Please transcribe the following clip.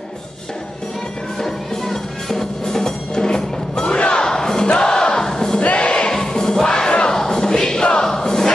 1, 2, 3, 4, 5.